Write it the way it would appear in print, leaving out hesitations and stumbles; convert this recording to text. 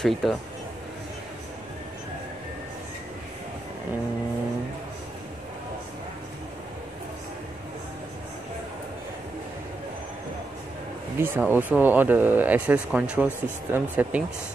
These are also all the access control system settings.